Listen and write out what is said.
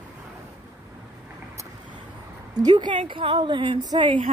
You can't call and say,